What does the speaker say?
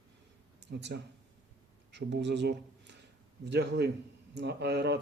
Оця, щоб був зазор. Вдягли на аератор.